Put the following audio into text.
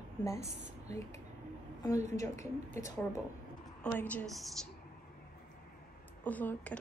mess. Like, I'm not even joking, it's horrible. Like, just look at